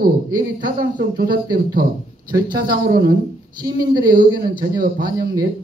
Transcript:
예비 타당성 조사 때부터 절차상으로는 시민들의 의견은 전혀 반영 및